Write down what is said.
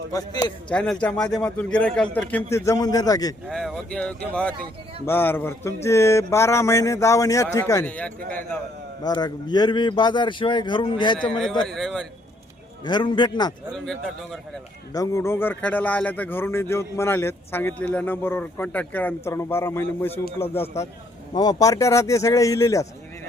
35. चॅनलच्या माध्यमातून गिरायकाल तर किमतीत जमून देता की? ओके ओके भावा ते. बर बर तुमची 12 महिने दावण या ठिकाणी? या ठिकाणी जावं. बरं, एरवी बाजार शिवाय घरून घ्यायचं म्हणजे? रविवारी रविवारी. घरून भेटणार? घरून भेटतात डोंगर खाड्याला. डोंगर खड्याला आल्या तर घरूनही देऊत म्हणालेत. सांगितलेल्या नंबरवर कॉन्टॅक्ट करा मित्रांनो. 12 महिने म्हशी उपलब्ध असतात. मामा, पार्ट्या राहते सगळ्या इलेल्याच.